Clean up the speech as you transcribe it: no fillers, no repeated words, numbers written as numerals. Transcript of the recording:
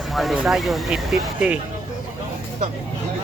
Mga Lisayon, 850.